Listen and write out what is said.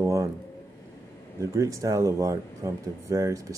On. The Greek style of art prompted very specific.